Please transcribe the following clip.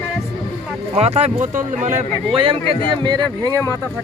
মাথায় বোতল মানে বয়েমকে দিয়ে মেরে ভেঙে মাথা।